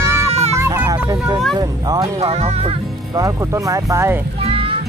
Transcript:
ขึ้นขึ้นขึ้นอ๋อนี่รอยเขาขุดต้นไม้ไป